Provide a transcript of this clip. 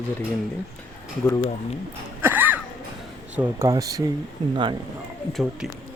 జరిగింది గురుగారిని. సో కాశీ జ్యోతి.